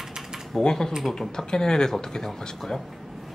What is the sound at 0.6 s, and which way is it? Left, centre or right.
Speech, left.